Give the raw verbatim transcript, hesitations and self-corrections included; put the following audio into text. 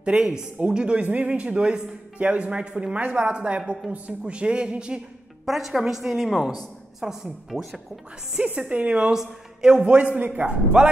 três ou de dois mil e vinte e dois, que é o smartphone mais barato da Apple com cinco G, e a gente praticamente tem ele em mãos. Você fala assim, poxa, como assim você tem ele em mãos? Eu vou explicar. Fala